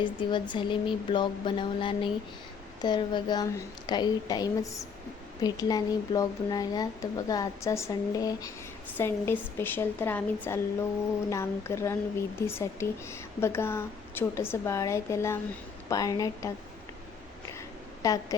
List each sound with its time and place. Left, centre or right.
0.0 s speech: centre
18.0 s speech: centre